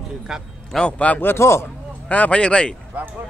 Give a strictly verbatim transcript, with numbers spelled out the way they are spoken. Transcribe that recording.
ครับ เอาฝากเบอร์โทรห้าไผอยากได้ ฝากเบอร์